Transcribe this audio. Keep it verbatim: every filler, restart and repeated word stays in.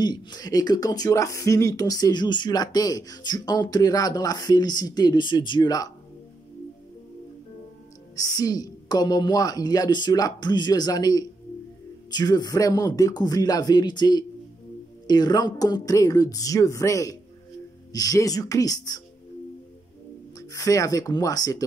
Et que quand tu auras fini ton séjour sur la terre, tu entreras dans la félicité de ce Dieu-là. Si, comme moi, il y a de cela plusieurs années, tu veux vraiment découvrir la vérité et rencontrer le Dieu vrai, Jésus-Christ, fais avec moi cette